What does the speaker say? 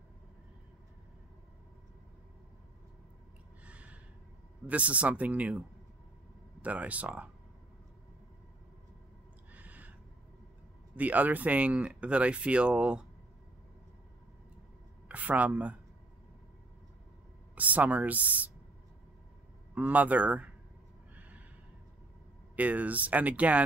This is something new that I saw. The other thing that I feel from Summer's mother is, and again,